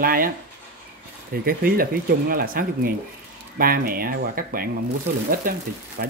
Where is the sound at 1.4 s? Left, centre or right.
Right.